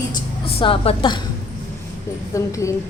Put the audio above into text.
साफ आता, एकदम क्लीन.